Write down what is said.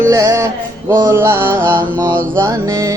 গোলাম জানি।